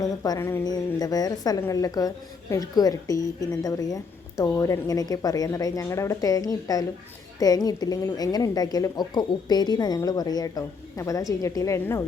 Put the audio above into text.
ഒന്ന് പറയണം. ഇനി എന്താ വേറെ സ്ഥലങ്ങളിലൊക്കെ മെഴുക്ക് പുരട്ടി, പിന്നെന്താ പറയുക, തോരൻ, ഇങ്ങനെയൊക്കെ പറയാമെന്ന് പറയാം. ഞങ്ങളുടെ അവിടെ തേങ്ങ ഇട്ടാലും തേങ്ങ ഇട്ടില്ലെങ്കിലും എങ്ങനെ ഉണ്ടാക്കിയാലും ഒക്കെ ഉപ്പേരി എന്നാണ് ഞങ്ങൾ പറയുക കേട്ടോ. അപ്പോൾ അതാ ചീഞ്ചട്ടിയിൽ എണ്ണ.